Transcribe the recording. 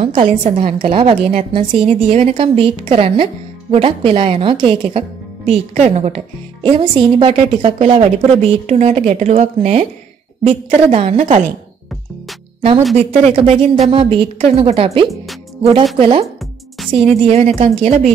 මං කලින් සඳහන් කළා වගේ නැත්නම් සීනි දිය වෙනකම් බීට් කරන්න ගොඩක් වෙලා යනවා කේක් එකක් බීට් කරනකොට. එහෙම සීනි බටර් ටිකක් වෙලා වැඩිපුර බීට් වුණාට ගැටලුවක් නෑ බිත්තර දාන්න කලින්. නමුත් බිත්තර එක බැගින් දමා බීට් කරනකොට අපි ගොඩක් වෙලා සීනි දිය වෙනකම් කියලා.